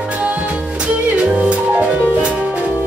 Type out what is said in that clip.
To you.